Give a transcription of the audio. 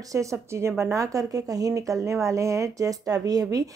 से सब चीज़ें बना करके कहीं निकलने वाले हैं जस्ट अभी अभी।